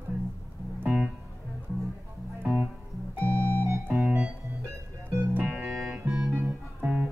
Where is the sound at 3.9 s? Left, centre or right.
Centre.